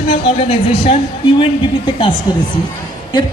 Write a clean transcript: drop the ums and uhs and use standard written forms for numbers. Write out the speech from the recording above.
Organisation ইউএনডিপিতে কাজ করেছি। এর।